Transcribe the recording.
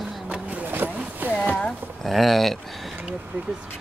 All right.